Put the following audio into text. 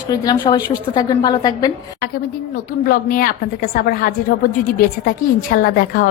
করে দিলাম। সবাই সুস্থ থাকবেন, ভালো থাকবেন। আগামী দিন নতুন ব্লগ নিয়ে আপনাদের কাছে আবার হাজির হব, যদি বেঁচে থাকি ইনশাল্লাহ দেখা হবে।